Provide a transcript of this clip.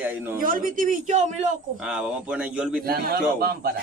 Ahí no. Yolvi TV Show, mi loco. Ah, vamos a poner Yolvi TV Show.